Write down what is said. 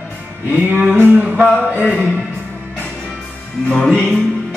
言うばえるのに。